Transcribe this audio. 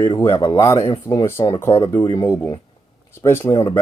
Who have a lot of influence on the Call of Duty Mobile, especially on the